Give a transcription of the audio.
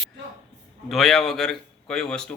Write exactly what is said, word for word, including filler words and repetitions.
ધોયા વગર કોઈ વસ્તુ.